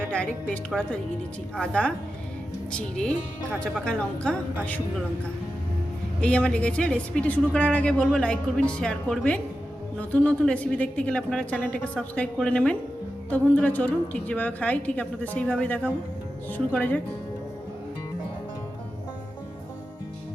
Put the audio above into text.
Direct paste করাতে দিয়ে দিচ্ছি আদা, জিরে, কাঁচা পাকা লঙ্কা আর শুকনো লঙ্কা। এই আমার লেগেছে। রেসিপিটি শুরু করার আগে বলবো লাইক করবেন, শেয়ার করবেন। নতুন নতুন রেসিপি দেখতে গেলে আপনারা চ্যানেলটাকে সাবস্ক্রাইব করে নেবেন। তো বন্ধুরা চলুন, ঠিক যেভাবে খাই ঠিক আপনাদের সেইভাবেই দেখাবো। শুরু করা যাক।